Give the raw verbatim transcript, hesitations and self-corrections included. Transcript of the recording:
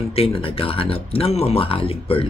Na naghahanap ng mamahaling perlas.